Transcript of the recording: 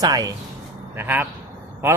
ใส่ นะครับ พอ